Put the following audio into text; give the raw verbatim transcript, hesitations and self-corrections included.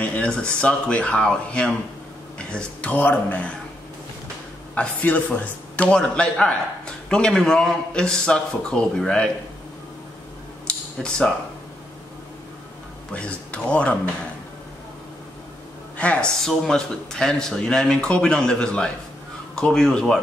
And it's a suck with how him and his daughter, man. I feel it for his daughter. Like, all right, don't get me wrong, it sucked for Kobe, right? It sucked. But his daughter, man, has so much potential. You know what I mean? Kobe don't live his life. Kobe was what?